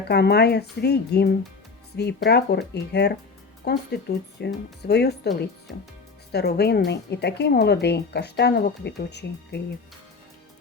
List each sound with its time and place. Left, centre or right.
0.1 s speech: left
6.3 s speech: left